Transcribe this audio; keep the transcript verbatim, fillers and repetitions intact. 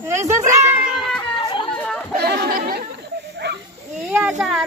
Iya, sir.